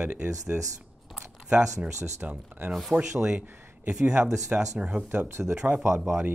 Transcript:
Is this fastener system. And unfortunately, if you have this fastener hooked up to the tripod body,